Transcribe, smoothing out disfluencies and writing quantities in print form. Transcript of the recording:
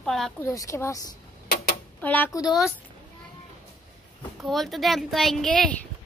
पढ़ाकू दोस्त के पास। पढ़ाकू दोस्त खोल तो दे, हम तो आएंगे।